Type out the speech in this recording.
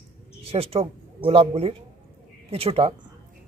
শ্রেষ্ঠ গোলাপগুলির কিছুটা।